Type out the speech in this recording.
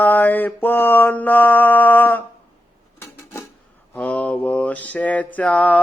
Pono hawa.